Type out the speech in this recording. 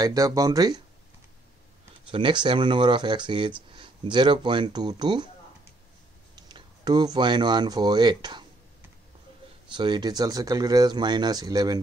The boundary. So next Hamming number of x is 0.22 2.148. So it is also calculated as minus 11.